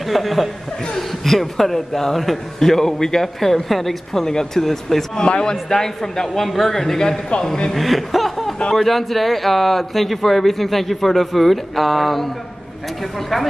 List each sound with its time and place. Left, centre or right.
0.0 s speech: centre
7.3 s a man's voice: left
7.7 s speech: centre